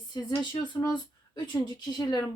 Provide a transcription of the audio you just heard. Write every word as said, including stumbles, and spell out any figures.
Siz yaşıyorsunuz. Üçüncü kişilerin